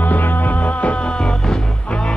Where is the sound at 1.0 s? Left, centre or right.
Left.